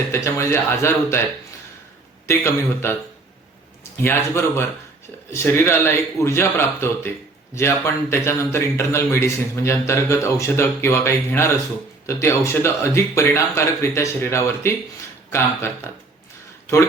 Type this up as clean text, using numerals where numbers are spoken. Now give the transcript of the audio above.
त्याच्यामुळे जे आजार होत आहेत ते कमी होतात. याचबरोबर शरीराला एक ऊर्जा प्राप्त होते. जे आपण त्याच्यानंतर इंटरनल मेडिसिन्स म्हणजे अंतर्गत औषधं किंवा काही घेणार असू तर ते औषधं अधिक परिणामकारकरित्या शरीरावरती काम करतात. थोडक्यात.